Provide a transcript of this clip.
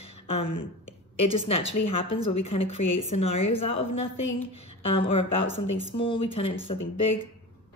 It just naturally happens where we kind of create scenarios out of nothing, or about something small, we turn it into something big.